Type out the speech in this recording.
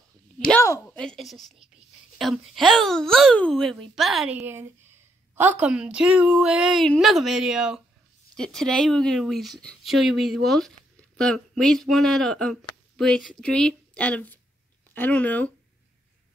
Yo, it's a sneak peek. Hello everybody, and welcome to another video. Today we're gonna show you these walls, but race 1 out of race 3 out of, I don't know.